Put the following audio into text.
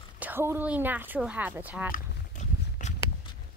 Totally natural habitat.